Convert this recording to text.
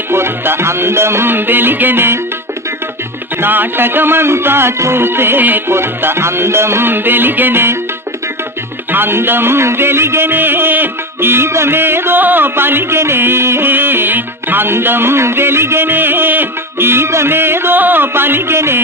కొత్త అందం వెలిగెనే, నాటకమంతా చూసే కొత్త అందం వెలిగెనే, అందం వెలిగెనే గీతమేదో పలికెనే, అందం వెలిగెనే గీతమేదో పలికెనే.